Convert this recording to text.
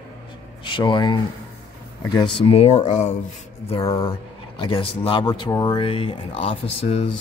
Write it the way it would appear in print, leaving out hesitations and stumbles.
Showing, I guess, more of their, I guess, laboratory and offices.